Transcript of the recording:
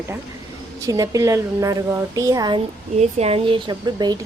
చిన్నపిల్లలు ఉన్నారు కాబట్టి ఏసీ ఆన్ చేసినప్పుడు బయటికి.